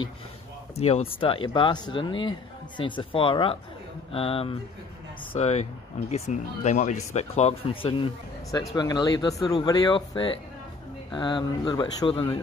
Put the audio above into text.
The old start your bastard in there. It seems to fire up. So I'm guessing they might be just a bit clogged from sitting. So that's where I'm going to leave this little video off at. A little bit shorter than the